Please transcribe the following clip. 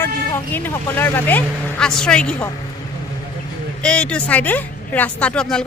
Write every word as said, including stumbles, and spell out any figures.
গৃহহীনসকলৰ বাবে আশ্ৰয় গৃহ। এইটো চাইডে ৰাস্তাটো আপোনালোকক।